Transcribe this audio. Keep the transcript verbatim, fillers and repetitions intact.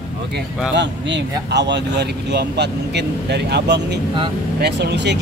Oke, Bang, Bang, nih ya, awal dua ribu dua puluh empat mungkin dari abang nih ah. Resolusinya.